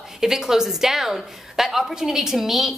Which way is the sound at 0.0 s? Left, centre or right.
Centre.